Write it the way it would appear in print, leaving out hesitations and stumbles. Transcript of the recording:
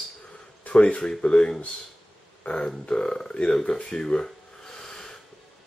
23 balloons, and you know, we've got a few.